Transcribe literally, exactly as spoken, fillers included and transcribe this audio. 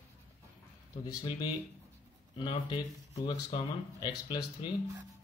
So this will be, now take two x common, x plus three.